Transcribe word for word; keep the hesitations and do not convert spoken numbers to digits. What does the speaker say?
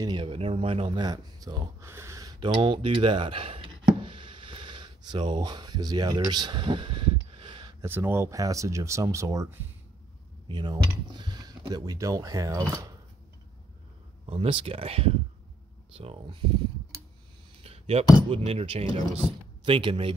Any of it. Never mind on that. So don't do that. So, 'cause yeah, there's, that's an oil passage of some sort, you know, that we don't have on this guy. So, yep, wooden interchange. I was thinking maybe.